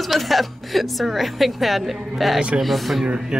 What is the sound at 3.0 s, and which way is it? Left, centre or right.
Speech, centre.